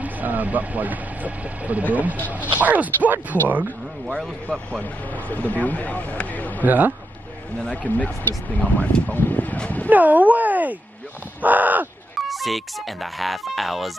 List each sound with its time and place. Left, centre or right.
0.0 s speech: right
5.1 s speech: left
6.6 s speech: right
7.7 s speech: left
9.8 s speech: right
11.4 s crow: right
12.2 s speech: centre